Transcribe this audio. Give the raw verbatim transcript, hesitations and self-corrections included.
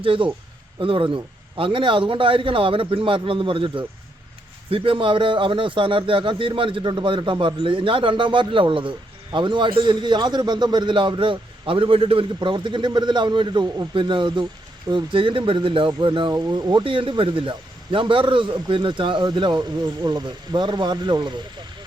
ചെയ്തു എന്ന് പറഞ്ഞു. അങ്ങനെ അതുകൊണ്ടായിരിക്കണം അവനെ പിന്മാറ്റണമെന്ന് പറഞ്ഞിട്ട് C P M അവരെ അവനെ സ്ഥാനാർത്ഥിയാക്കാൻ തീരുമാനിച്ചിട്ടുണ്ട് പതിനെട്ടാം വാർഡിൽ. ഞാൻ രണ്ടാം വാർഡിലാണ് ഉള്ളത്. അവനുമായിട്ട് എനിക്ക് യാതൊരു ബന്ധം വരുന്നില്ല. അവർ അവന് വേണ്ടിയിട്ട് എനിക്ക് പ്രവർത്തിക്കേണ്ടിയും വരുന്നില്ല, അവന് വേണ്ടിയിട്ട് പിന്നെ ഇത് ചെയ്യേണ്ടിയും വരുന്നില്ല, പിന്നെ വോട്ട് ചെയ്യേണ്ടിയും വരുന്നില്ല. ഞാൻ വേറൊരു പിന്നെ ഇതിലാണ് ഉള്ളത്, വേറൊരു വാർഡിലാണ് ഉള്ളത്.